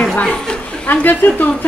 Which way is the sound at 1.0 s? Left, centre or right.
Left.